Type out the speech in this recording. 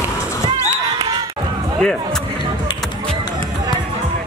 Yeah.